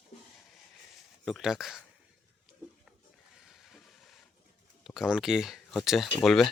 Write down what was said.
টুকটাক। তো কেমন কি হচ্ছে বলবে।